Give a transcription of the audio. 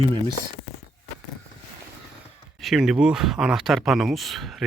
Düğmemiz. Şimdi bu anahtar panomuz.